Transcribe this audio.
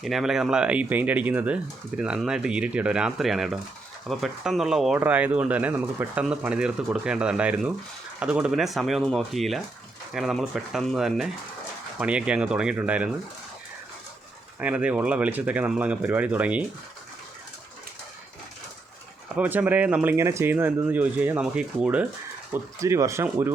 ഇനാമലൊക്കെ നമ്മൾ ഈ പെയിന്റ് അടിക്കുന്നത് ഇത്തിരി നന്നായിട്ട് ഇരുട്ടി കേട്ടോ, രാത്രിയാണ് കേട്ടോ. അപ്പോൾ പെട്ടെന്നുള്ള ഓർഡർ ആയതുകൊണ്ട് തന്നെ നമുക്ക് പെട്ടെന്ന് പണി തീർത്ത് കൊടുക്കേണ്ടതുണ്ടായിരുന്നു. അതുകൊണ്ട് പിന്നെ സമയമൊന്നും നോക്കിയില്ല. അങ്ങനെ നമ്മൾ പെട്ടെന്ന് തന്നെ പണിയൊക്കെ അങ്ങ് തുടങ്ങിയിട്ടുണ്ടായിരുന്നു. അങ്ങനെ അതേ ഉള്ള വെളിച്ചത്തൊക്കെ നമ്മളങ്ങ് പരിപാടി തുടങ്ങി. അപ്പോൾ മച്ചാൻ വരെ നമ്മളിങ്ങനെ ചെയ്യുന്നത് എന്തെന്ന് ചോദിച്ചു കഴിഞ്ഞാൽ നമുക്ക് ഈ കൂട് ഒത്തിരി വർഷം ഒരു